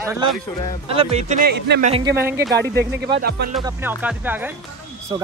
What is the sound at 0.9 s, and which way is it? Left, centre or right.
Speech, centre.